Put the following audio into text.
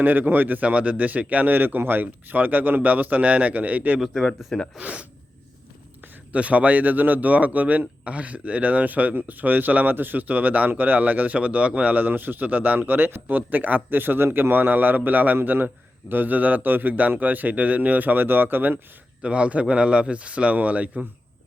এরকম হইতেছে আমাদের দেশে, কেন এরকম হয়, সরকার কোনো ব্যবস্থা নেয় না কেন, এইটাই বুঝতে পারতেছি না। তো সবাই এদের জন্য দোয়া করবেন, আর এটা যেন সহি সালামাতে সুস্থভাবে দান করে, আল্লাহর কাছে সবাই দোয়া করবেন, আল্লাহ যেন সুস্থতা দান করে। প্রত্যেক আত্মীয় স্বজনকে মহান আল্লাহ রব্বুল আলামিন যেন ধৈর্য ধরার তৌফিক দান করে, সেইটার জন্য সবাই দোয়া করবেন। তো ভালো থাকবেন, আল্লাহ হাফিজ, আসসালামু আলাইকুম।